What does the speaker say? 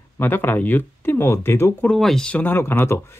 だから言っても出所は一緒なのかなと。